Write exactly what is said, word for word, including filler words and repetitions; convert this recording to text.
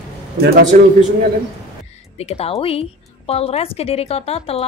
Untuk hasil visumnya, Dan? Diketahui, Polres Kediri Kota telah